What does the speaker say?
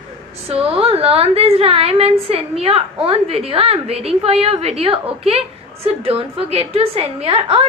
So learn this rhyme and send me your own video. I'm waiting for your video, okay? So don't forget to send me your own.